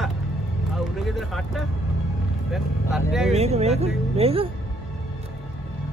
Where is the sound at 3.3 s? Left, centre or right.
Right.